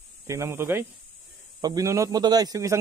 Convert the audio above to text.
Tingnan mo to guys. Pag binunot mo to guys, yung isang